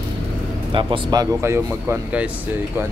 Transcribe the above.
Tapos bago kayo magkuan guys, ikuan.